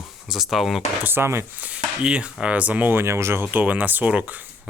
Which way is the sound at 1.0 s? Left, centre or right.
Right.